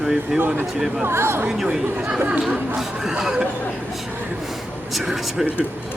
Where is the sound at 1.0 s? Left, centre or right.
Right.